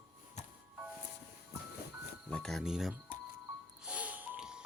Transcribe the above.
รายการนี้นะครับ